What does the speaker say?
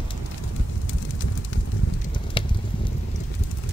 (no speech)